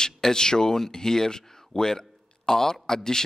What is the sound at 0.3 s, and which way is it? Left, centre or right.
Speech, left.